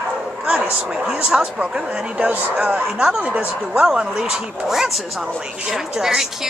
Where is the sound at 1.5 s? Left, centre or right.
Centre.